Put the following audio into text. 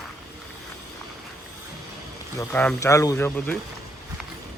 જો કામ ચાલુ છે બધું.